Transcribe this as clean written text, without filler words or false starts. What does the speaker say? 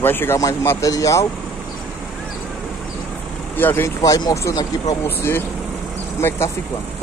Vai chegar mais material e a gente vai mostrando aqui para você como é que tá ficando.